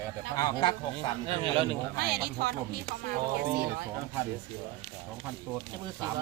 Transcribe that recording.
อ้าวกักหกสัน นั่นไง101 ไม่อันนี้ทอนของพี่เขามาแค่400 2,000 2,000ตัว